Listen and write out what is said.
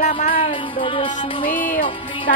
Clamando, Dios mío.